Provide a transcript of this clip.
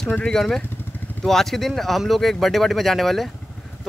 Ground में। तो आज के दिन हम लोग एक बर्थडे पार्टी में जाने वाले। तो।